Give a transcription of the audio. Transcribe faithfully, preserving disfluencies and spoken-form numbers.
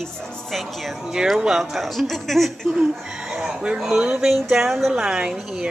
Thank you. You're welcome. We're moving down the line here.